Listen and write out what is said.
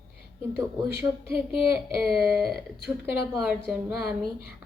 কিন্তু ওইসব থেকে ছুটকারা পাওয়ার জন্য আমি।